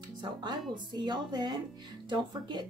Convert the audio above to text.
So I will see y'all then. Don't forget